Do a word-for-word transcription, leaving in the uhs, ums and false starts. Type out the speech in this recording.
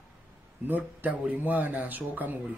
Notta buli mwana asooka mu buli.